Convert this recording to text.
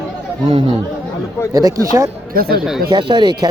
হুম হুম এটা কি শাক? খেসারি।